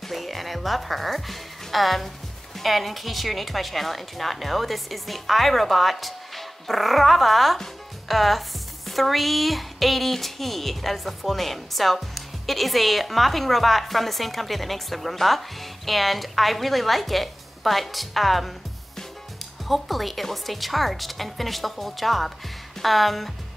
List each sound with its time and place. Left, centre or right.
0.1 s a woman's voice: centre
19.7 s a woman's voice: centre